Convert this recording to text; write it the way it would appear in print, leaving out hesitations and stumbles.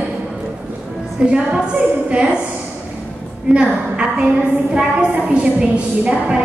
Eu já passei do teste? Não, apenas me traga essa ficha preenchida para